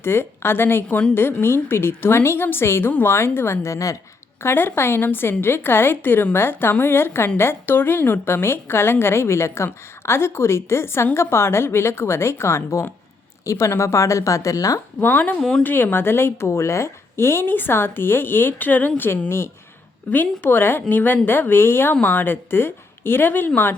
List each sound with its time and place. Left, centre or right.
0.0 s a woman's voice: left
0.9 s a woman's voice: left
1.1 s a woman's voice: left
4.4 s a woman's voice: left
15.0 s a woman's voice: left
15.4 s a woman's voice: centre
15.6 s a woman's voice: left